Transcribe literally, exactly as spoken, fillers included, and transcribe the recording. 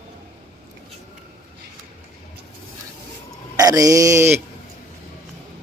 अरे।